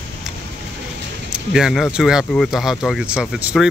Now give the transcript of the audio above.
Yeah, not too happy with the hot dog itself. It's 3